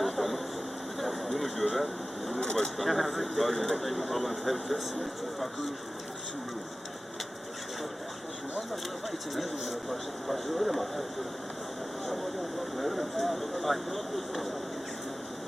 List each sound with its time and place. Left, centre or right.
0.0 s a sound: centre
1.7 s speech: centre
2.4 s speech: left
2.7 s speech: centre
9.3 s speech: centre
12.7 s speech: centre